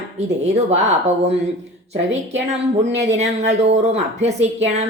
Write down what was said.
ഇതേതു പാപവും. ശ്രവിക്കണം പുണ്യദിനങ്ങൾ തോറും അഭ്യസിക്കണം.